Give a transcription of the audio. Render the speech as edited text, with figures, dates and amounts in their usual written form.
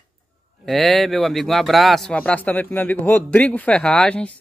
É, meu amigo, um abraço. Um abraço também pro meu amigo Rodrigo Ferragens.